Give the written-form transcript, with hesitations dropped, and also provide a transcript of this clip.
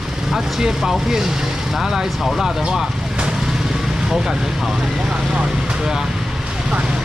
啊，切薄片拿来炒辣的话，口感很好啊。口感很好。对啊。